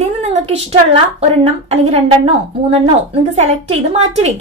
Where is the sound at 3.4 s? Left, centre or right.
Right.